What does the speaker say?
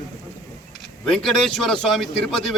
Venkateswara Swamy Tirupati.